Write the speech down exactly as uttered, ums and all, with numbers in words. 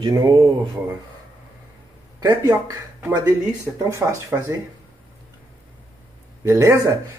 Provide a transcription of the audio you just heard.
De novo. Crepioca, uma delícia, tão fácil de fazer. Beleza?